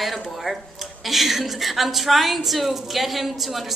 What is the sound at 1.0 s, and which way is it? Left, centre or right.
A woman's voice, centre.